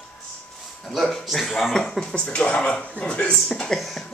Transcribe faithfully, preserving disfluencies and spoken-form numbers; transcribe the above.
And look, it's the glamour. It's the glamour of his.